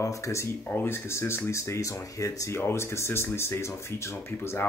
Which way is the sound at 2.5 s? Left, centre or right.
Left.